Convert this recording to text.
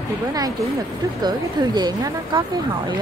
Thì bữa nay chủ nhật trước cửa cái thư viện á, nó có cái hội.